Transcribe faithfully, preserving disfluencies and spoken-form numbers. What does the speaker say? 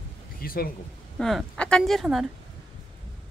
귀 서는 거. 응. 아, 간지러 나를.